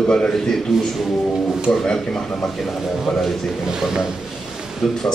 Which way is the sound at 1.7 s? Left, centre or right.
Centre.